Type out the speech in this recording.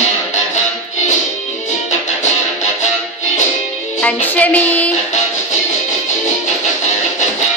And shimmy.